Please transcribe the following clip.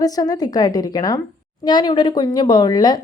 കുറച്ചൊന്ന് തിക്കായിട്ടിരിക്കണം. ഞാനിവിടെ ഒരു കുഞ്ഞു ബൗളിൽ